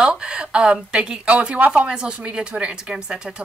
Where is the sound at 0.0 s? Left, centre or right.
Centre.